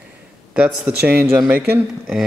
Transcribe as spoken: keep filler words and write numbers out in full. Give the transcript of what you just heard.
That's the change I'm making. And